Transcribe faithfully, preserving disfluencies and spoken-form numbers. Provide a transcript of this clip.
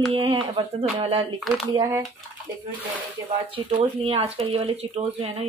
लिए हैं, बर्तन धोने वाला लिक्विड लिया है। लिक्विड लेने के बाद चीटोज़ लिए हैं। आजकल ये वाले चीटोज़ जो है ना।